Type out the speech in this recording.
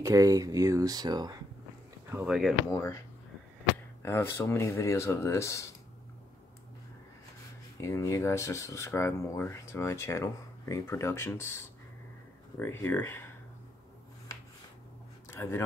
K views, so I hope I get more. I have so many videos of this. And you guys should subscribe more to my channel, Reene Productions, right here. I've been